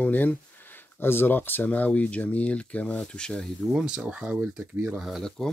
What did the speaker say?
أزرق سماوي جميل كما تشاهدون. سأحاول تكبيرها لكم.